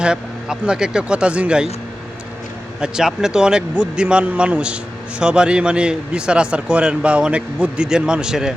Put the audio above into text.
সাহেব, আপনাকে একটা কথা জিঙ্গাই। আচ্ছা, আপনি তো অনেক বুদ্ধিমান মানুষ, সবারই মানে বিচার আচার করেন বা অনেক বুদ্ধি দেন মানুষের।